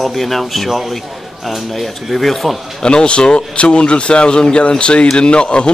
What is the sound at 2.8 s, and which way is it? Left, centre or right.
Speech, left.